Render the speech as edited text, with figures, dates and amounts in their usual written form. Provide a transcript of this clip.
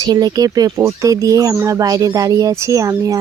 ছেলেকে পড়তে দিয়ে আমরা বাইরে দাঁড়িয়ে আছি, আমি।